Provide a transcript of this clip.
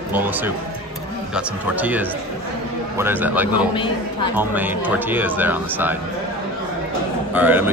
Bowl of soup. Got some tortillas. What is that? Like little homemade tortillas there on the side. All right, I'm going to